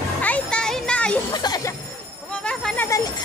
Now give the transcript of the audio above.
Ay, tayo na. Ayun pala. Bumaba ka na, dali.